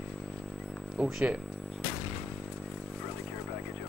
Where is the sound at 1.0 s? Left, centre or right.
Centre.